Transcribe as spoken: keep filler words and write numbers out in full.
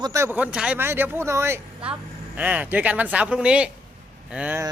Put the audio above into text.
โมเตอร์เป็นคนชัยไหมเดี๋ยวพูดหน่อย รับ อ่าเจอกันวันเสาร์พรุ่งนี้ อ่า